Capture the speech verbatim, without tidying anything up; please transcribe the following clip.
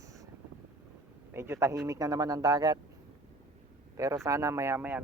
Medyo tahimik na naman ang dagat. Pero sana maya maya.